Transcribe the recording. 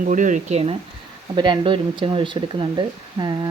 കൂടി ഒഴിക്കുകയാണ്. അപ്പോൾ രണ്ടും ഒരുമിച്ചങ്ങ് ഒഴിച്ചെടുക്കുന്നുണ്ട്.